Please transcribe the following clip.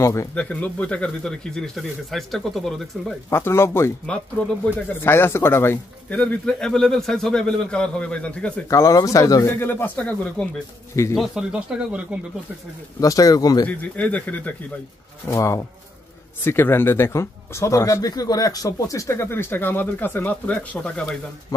হবে। দেখেন 90 টাকার ভিতরে কি জিনিসটা নিয়েছে, সাইজটা কত বড় দেখছেন ভাই? মাত্র 90। মাত্র 90 টাকার। সাইজ আছে কটা ভাই? এটার ভিতরে অ্যাভেলেবেল সাইজ হবে, অ্যাভেলেবেল কালার হবে ভাইজান, ঠিক আছে? কালার হবে, সাইজ হবে। গেলে 5 টাকা করে কমবে, সরি 10 টাকা করে কমবে প্রত্যেক সাইজে। 10 টাকা করে কমবে। জি জি। এই দেখেন এটা কি ভাই? ওয়াও, সিকে ব্র্যান্ডের দেখুন। সদরঘাট বিক্রি করে 125 টাকা 30 টাকা, আমাদের কাছে মাত্র 100 টাকা ভাইজান।